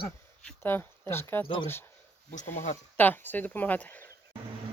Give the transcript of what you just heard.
Та, тяжка. Добре. Будеш допомагати. Та, все, йду допомагати.